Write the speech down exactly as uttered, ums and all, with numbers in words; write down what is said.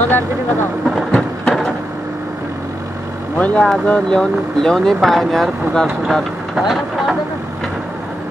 बजारतिर कता? मैले आज ल्याउनु ल्याउनै पाएन यार पुकार सुकार। होइन, पर्दैन।